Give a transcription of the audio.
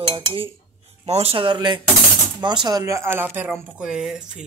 De aquí. Vamos a darle a la perra un poco de.